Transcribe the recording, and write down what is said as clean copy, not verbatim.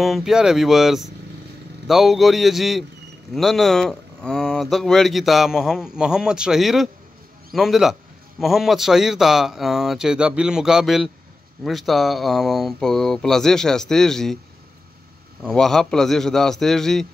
پیاره ویورز، دا وګورئ جی، نن دغه ویړ کی تا محمد شهیر نوم دی، دا محمد شهیر تا چې دا بل مقابل مشتا په پلازې شه استیږي، وهاب پلازې شه دا استیږي.